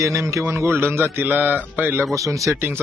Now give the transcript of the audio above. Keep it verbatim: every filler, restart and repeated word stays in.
N M K one golden जातीला पहिल्यापासून सेटिंगचा.